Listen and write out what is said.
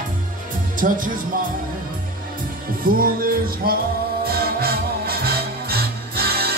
Touches my foolish heart.